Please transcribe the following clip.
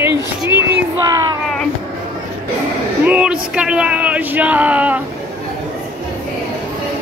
Śliwa! Morska raża!